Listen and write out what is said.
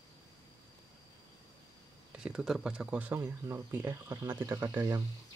Di situ terbaca kosong ya, 0 PF, karena tidak ada yang